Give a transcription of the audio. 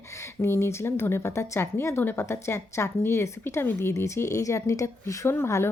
নিয়ে নিয়েছিলাম ধনেপাতার চাটনি। আর ধনেপাতার চাটনির রেসিপিটা আমি দিয়ে দিয়েছি। এই চাটনিটা ভীষণ ভালো।